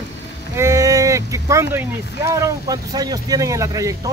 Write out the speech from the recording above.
Que cuándo iniciaron, cuántos años tienen en la trayectoria.